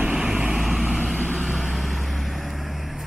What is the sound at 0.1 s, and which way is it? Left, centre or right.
Vehicle, centre.